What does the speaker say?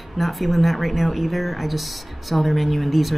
Not feeling that right now either. I just saw their menu and these are